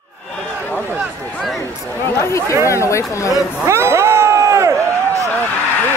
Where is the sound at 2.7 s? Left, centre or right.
Left.